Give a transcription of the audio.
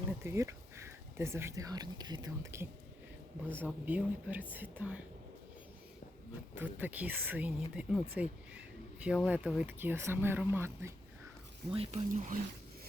Двір, де завжди гарні квіти. Вон такий бузок білий перецвітає. А тут такий синій, ну цей фіолетовий такий, саме ароматний. Ой, понюхаю.